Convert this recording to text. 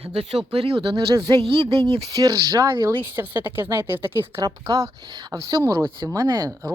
До цього періоду вони вже заїдені, всі ржаві, листя все таке, знаєте, в таких крапках. А в цьому році в мене.